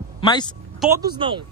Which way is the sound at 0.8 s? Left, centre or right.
Centre.